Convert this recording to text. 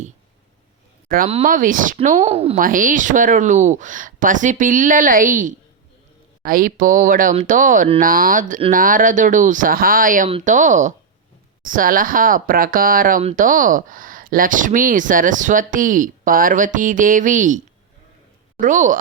బ్రహ్మ విష్ణు మహేశ్వరులు పసిపిల్లలై అయిపోవడంతో నారదుడు సహాయంతో సలహా ప్రకారంతో లక్ష్మీ, సరస్వతి, పార్వతీదేవి.